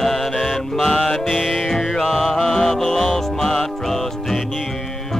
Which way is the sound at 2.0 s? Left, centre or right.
Centre.